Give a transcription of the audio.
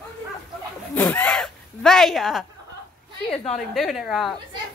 Vaya. She is not even doing it right.